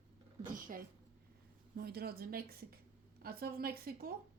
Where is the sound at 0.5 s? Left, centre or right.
Right.